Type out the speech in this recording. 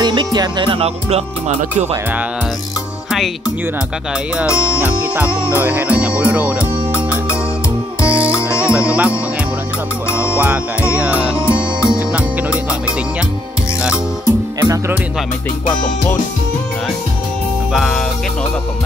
Remix thì em thấy là nó cũng được, nhưng mà nó chưa phải là hay như là các cái nhạc guitar không lời hay là nhạc bolero được. Đấy. Đấy, xin mời các bác cùng nghe một đoạn chất âm của nó qua cái chức năng kết nối điện thoại máy tính nhé. Đây, em đang kết nối điện thoại máy tính qua cổng phone. Đấy. Và kết nối vào cổng.